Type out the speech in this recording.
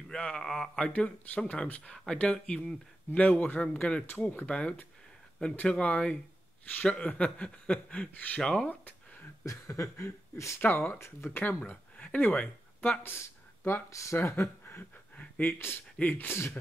Sometimes I don't even know what I'm going to talk about until I start the camera. Anyway, that's it's.